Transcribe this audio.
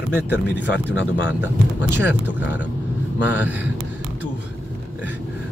Permettermi di farti una domanda? Ma certo, caro, ma tu.